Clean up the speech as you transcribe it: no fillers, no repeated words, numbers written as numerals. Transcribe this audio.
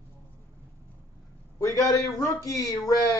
We got a rookie red.